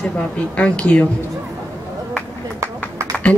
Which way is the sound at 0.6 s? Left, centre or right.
Centre.